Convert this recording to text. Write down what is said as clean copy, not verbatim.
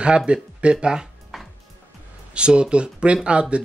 Have the paper. So to print out the